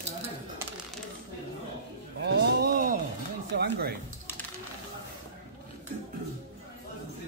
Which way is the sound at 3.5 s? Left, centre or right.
Right.